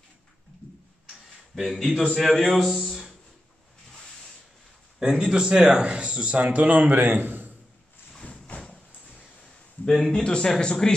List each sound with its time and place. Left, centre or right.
1.5 s a man's voice: centre
5.0 s a man's voice: centre; by 6.7 s right
6.7 s a man's voice: right
8.1 s a sound: left
9.8 s a man's voice: centre
10.1 s speech: left